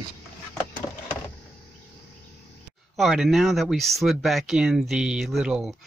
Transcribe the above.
Alright, and now that we've slid back in the little